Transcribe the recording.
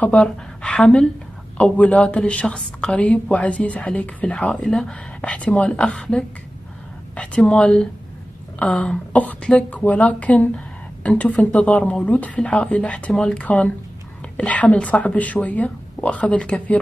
خبر حمل أو ولادة لشخص قريب وعزيز عليك في العائلة، احتمال أخ لك، احتمال أخت لك، ولكن أنتم في انتظار مولود في العائلة. احتمال كان الحمل صعب شوية وأخذ الكثير.